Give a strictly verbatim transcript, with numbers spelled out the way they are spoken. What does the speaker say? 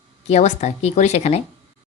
কি অবস্থা, কি করিস এখানে?